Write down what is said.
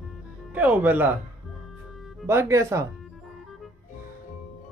क्या हो बेला? भाग गया सा?